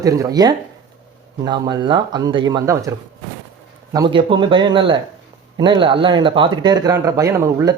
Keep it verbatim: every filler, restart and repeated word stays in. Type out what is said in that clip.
தெரிஞ்சிடும். ஏன்? நாமெல்லாம் அந்த ஈமான் தான் வச்சிருக்கோம். நமக்கு எப்பவுமே பயம் என்ன இல்லை, என்ன இல்லை, அல்லாஹ் என்னை பார்த்துக்கிட்டே இருக்கிறான்ற பயம் நம்ம உள்ள.